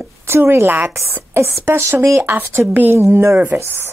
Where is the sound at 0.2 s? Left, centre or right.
Right.